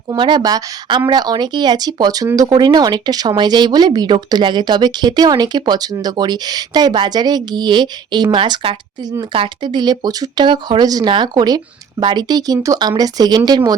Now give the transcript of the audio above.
ঠাকুমারা বা আমরা অনেকেই আছি পছন্দ করি না, অনেকটা সময় যায় বলে বিরক্ত লাগে, তবে খেতে অনেকে পছন্দ করি। তাই বাজারে গিয়ে এই মাছ কাটতে কাটতে দিলে প্রচুর টাকা খরচ না করে বাড়িতেই কিন্তু আমরা সেকেন্ডের মধ্যে।